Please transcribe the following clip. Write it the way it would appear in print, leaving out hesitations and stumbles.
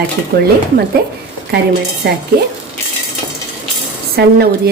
ಹಾಕಿಕೊಳ್ಳಿ ಮತ್ತು ಕರಿಮೆಣಸು ಹಾಕಿ ಸಣ್ಣ ಉರಿಯಲ್ಲಿ.